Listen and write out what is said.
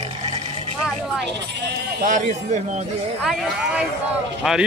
Falou aí. Arício, meu irmão. Arício, meu irmão.